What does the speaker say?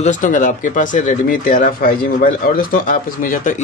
दोस्तों अगर आपके पास है Redmi 13 5G mobile और दोस्तों आप उसमें जाता।